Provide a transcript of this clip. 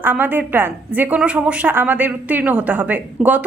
আমাদের প্রাণ, যে কোনো সমস্যা আমাদের উত্তীর্ণ হতে হবে। গত